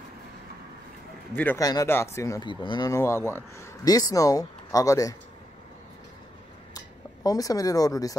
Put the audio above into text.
Video kind of dark still, no people. I don't know what I want. This now, I got there. Oh, me say me did all do this.